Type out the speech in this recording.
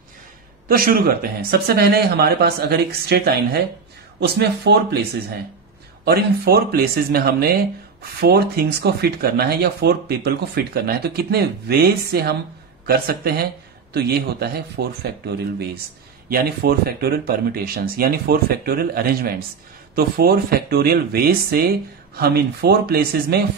तो शुरू करते हैं। सबसे पहले हमारे पास अगर एक स्ट्रेट लाइन है, उसमें 4 प्लेसेस हैं और इन 4 प्लेसेस में हमने 4 थिंग्स को फिट करना है या 4 पीपल को फिट करना है, तो कितने वेज से हम कर सकते हैं? तो ये होता है 4 फैक्टोरियल वेज, यानी 4 फैक्टोरियल परम्यूटेशंस, यानी 4 फैक्टोरियल अरेंजमेंट्स। तो 4 फैक्टोरियल वेज से हम इन 4 प्लेसेस में।